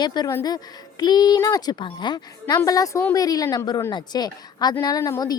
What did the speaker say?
பேர் வந்து க்ளீனாக வச்சுப்பாங்க. நம்மளாம் சோம்பேறியில் நம்பர் 1 ஆச்சே. அதனால நம்ம வந்து.